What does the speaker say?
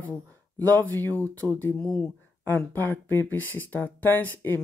Love you to the moon and back, baby sister. Thanks a.